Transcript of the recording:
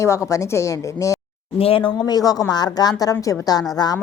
ఒక పని చేయండి. నేను మీకు ఒక మార్గాంతరం చెబుతాను.